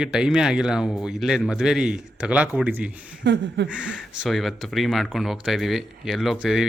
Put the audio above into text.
ಟೈಮೇ ಆಗಿಲ್ಲ, ನಾವು ಇಲ್ಲೇ ಮದುವೆಲಿ ತಗಲಾಕ್ಬಿಟ್ಟಿದ್ದೀವಿ. ಸೊ ಇವತ್ತು ಫ್ರೀ ಮಾಡ್ಕೊಂಡು ಹೋಗ್ತಾ ಇದ್ದೀವಿ. ಎಲ್ಲಿ ಹೋಗ್ತಾ ಇದ್ದೀವಿ?